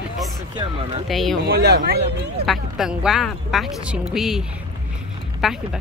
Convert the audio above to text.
Tem o Parque Tanguá, Parque Tingui, Parque